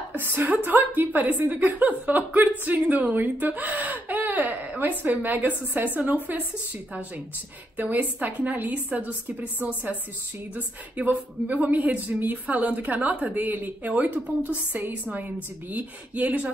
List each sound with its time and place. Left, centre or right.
0.1 s a woman's voice: right
7.7 s a woman's voice: right